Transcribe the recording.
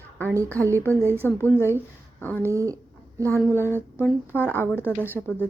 आणि खाल्ली पण जाईल, संपून जाईल आणि लहान मुलांना पण फार आवडतात अशा पद्धती.